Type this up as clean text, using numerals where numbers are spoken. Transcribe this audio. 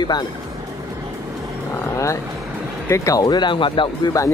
Bạn. Đấy. Cái cẩu nó đang hoạt động quý bạn.